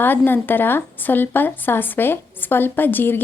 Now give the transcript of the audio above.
ಆದ ನಂತರ ಸ್ವಲ್ಪ ಸಾಸಿವೆ, ಸ್ವಲ್ಪ ಜೀರಿಗೆ.